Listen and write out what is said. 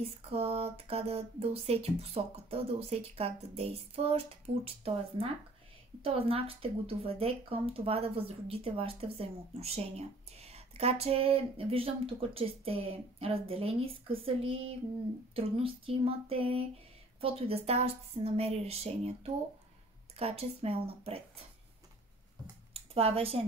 Иска така да усети посоката, да усети как да действа, ще получи този знак и този знак ще го доведе към това да възродите вашите взаимоотношения. Така че виждам тук, че сте разделени, скъсали, трудности имате, каквото и да става, ще се намери решението, така че смело напред. Това беше.